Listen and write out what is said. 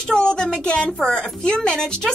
All of them again for a few minutes just